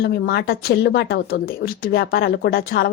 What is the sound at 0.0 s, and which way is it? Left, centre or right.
Speech, left.